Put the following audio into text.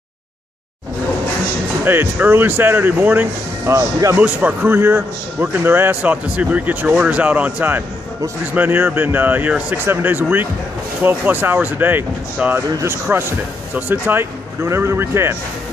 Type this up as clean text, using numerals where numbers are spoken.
Hey, it's early Saturday morning. We got most of our crew here working their ass off to see if we can get your orders out on time. Most of these men here have been here 6-7 days a week, 12 plus hours a day. They're just crushing it. So sit tight, we're doing everything we can.